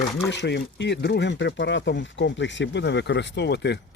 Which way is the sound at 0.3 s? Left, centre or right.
Left.